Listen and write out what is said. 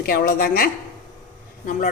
அவ்வளோதாங்க நம்மளோட.